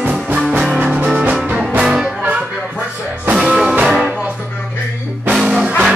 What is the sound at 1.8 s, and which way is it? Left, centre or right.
Music, centre.